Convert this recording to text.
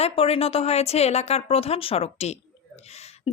পরিণত হয়েছে এলাকার প্রধান সড়কটি।